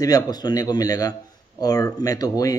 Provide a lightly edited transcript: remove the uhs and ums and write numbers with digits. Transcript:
भी आपको सुनने को मिलेगा। और मैं तो हूँ ही।